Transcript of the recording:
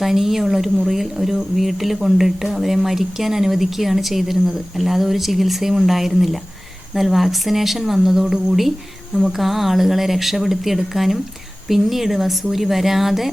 തനിയെയുള്ളൊരു മുറിയിൽ ഒരു വീട്ടിൽ കൊണ്ടിട്ട് അവരെ മരിക്കാൻ അനുവദിക്കുകയാണ് ചെയ്തിരുന്നത്. അല്ലാതെ ഒരു ചികിത്സയും ഉണ്ടായിരുന്നില്ല. എന്നാൽ വാക്സിനേഷൻ വന്നതോടുകൂടി നമുക്ക് ആ ആളുകളെ രക്ഷപ്പെടുത്തിയെടുക്കാനും പിന്നീട് വസൂരി വരാതെ.